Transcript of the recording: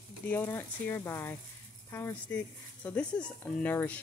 Deodorants here by Powerstick. So this is a nourishing.